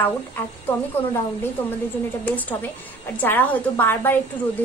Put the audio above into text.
Doubt, একদমই কোনো doubt নেই, তোমাদের জন্য এটা বেস্ট হবে। আর যারা হয়তো বারবার একটু রোদে